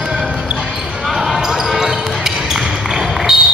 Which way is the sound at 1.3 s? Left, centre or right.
Centre.